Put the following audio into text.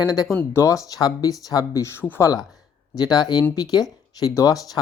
এখানে দেখুন 10-26-26 সুফলা, যেটা এনপিকে, সেই 10।